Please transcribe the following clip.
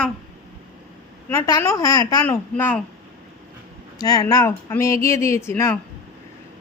না টানো, হ্যাঁ টানো, নাও, হ্যাঁ নাও, আমি এগিয়ে দিয়েছি, নাও।